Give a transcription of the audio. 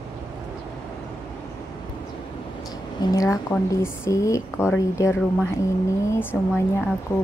Inilah kondisi koridor rumah ini, semuanya aku